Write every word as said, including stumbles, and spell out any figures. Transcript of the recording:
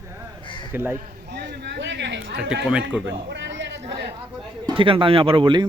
একটি লাইক, একটি কমেন্ট করবেন। ঠিকানাটা আমি আবারও বলি।